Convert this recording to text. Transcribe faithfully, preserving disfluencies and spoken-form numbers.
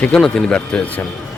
সেখানেও তিনি ব্যর্থ হয়েছেন।